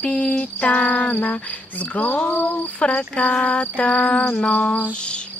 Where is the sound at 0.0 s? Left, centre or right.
Left.